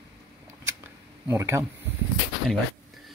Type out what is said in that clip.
More to come. Anyway.